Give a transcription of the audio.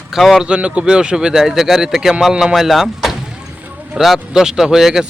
খাওয়ার জন্য খুবই অসুবিধা। এই যে গাড়ি থেকে মাল নামাইলাম, রাত 10টা হয়ে গেছে।